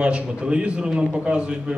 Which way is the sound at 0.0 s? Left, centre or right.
Right.